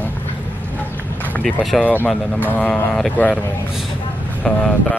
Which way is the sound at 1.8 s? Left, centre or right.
Left.